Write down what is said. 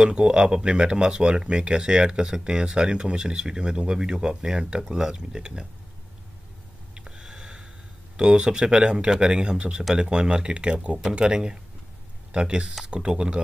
उनको आप अपने मेटामास्क वॉलेट में कैसे ऐड कर सकते हैं, सारी इन्फॉर्मेशन इस वीडियो में दूंगा। वीडियो को आपने एंड तक लाजमी देखना है। तो सबसे पहले हम क्या करेंगे, हम सबसे पहले coin market cap को ओपन करेंगे ताकि इसको टोकन का।